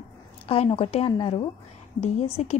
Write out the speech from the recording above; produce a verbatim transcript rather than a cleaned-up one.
ఆయన ఒకటే అన్నారు, డిఎస్సికి.